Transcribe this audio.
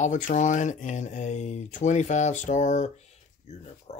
Galvatron and a 25-star Unicron.